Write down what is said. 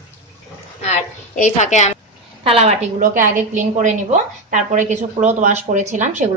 আর এই ফাঁকে আমি থালা বাটিগুলোকে আগে ক্লিন করে নিব, তারপরে কিছু ক্লথ ওয়াশ করেছিলাম সেগুলো।